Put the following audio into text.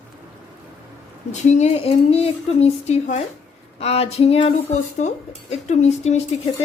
ঝিঙে এমনি একটু মিষ্টি হয়, আর ঝিঙে আলু পোস্ত একটু মিষ্টি মিষ্টি খেতে।